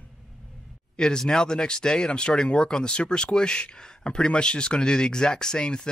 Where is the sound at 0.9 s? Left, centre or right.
Centre.